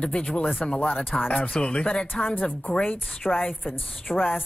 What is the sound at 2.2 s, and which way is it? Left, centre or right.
Speech, left.